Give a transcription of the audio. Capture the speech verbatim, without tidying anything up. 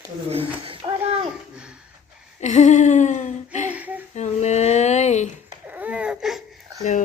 น้องเนย